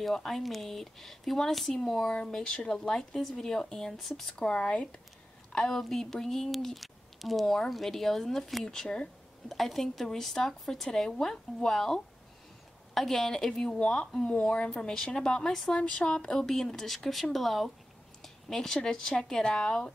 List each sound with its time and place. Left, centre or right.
0.0 s speech: centre
1.7 s speech: centre
4.5 s speech: left; by 6.5 s centre
6.5 s speech: centre
8.6 s speech: left
9.5 s speech: centre
15.8 s speech: left; by 17.6 s centre
18.2 s a sound: centre
18.9 s speech: centre